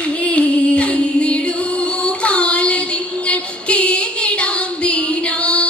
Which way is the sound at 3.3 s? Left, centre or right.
Left.